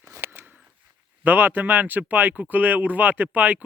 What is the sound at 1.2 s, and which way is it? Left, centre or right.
Speech, right.